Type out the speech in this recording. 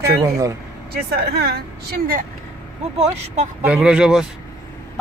Çek onları. Cesaret. Ha, şimdi bu boş. Bak bak. Debriyaja bas.